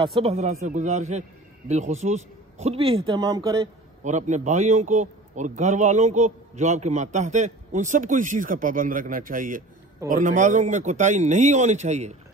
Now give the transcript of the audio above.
सब हज़रात से गुजारिश है, बिलखुसूस खुद भी एहतमाम करें और अपने भाइयों को और घर वालों को जो आपके मातहत है उन सबको इस चीज़ का पाबंद रखना चाहिए और नमाजों में कोताही नहीं होनी चाहिए।